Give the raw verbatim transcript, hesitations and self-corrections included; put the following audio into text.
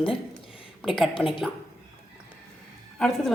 வந்து இப்படி கட் பண்ணிக்கலாம். அடுத்தது.